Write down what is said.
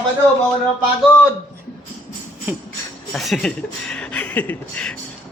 Sabado, bawal na pagod.